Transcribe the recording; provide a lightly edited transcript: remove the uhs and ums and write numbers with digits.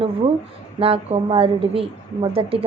నువ్వు నా కుమారుడివి. మొదటిగా.